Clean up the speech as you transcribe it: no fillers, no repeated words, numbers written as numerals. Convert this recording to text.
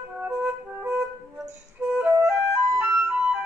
(no speech)